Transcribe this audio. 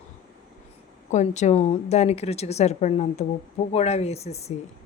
కొంచెం దానికి రుచికి సరిపడినంత ఉప్పు కూడా వేసేసి.